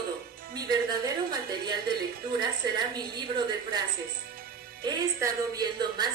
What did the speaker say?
Mi verdadero material de lectura será mi libro de frases. He estado viendo más.